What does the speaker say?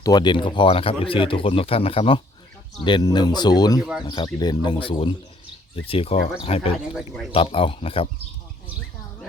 ตัวเด่นก็พอนะครับ FC ทุกคนทุกท่านนะครับเนาะ เด่น 10 นะครับ เด่น 10 FC ก็ให้ไป ตัดเอานะครับ